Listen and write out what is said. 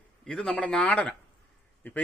ഇത് നമ്മുടെ നാടനാണ്. ഇപ്പം.